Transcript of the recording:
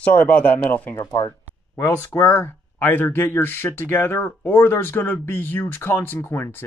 Sorry about that middle finger part. Well, Square, either get your shit together or there's gonna be huge consequences.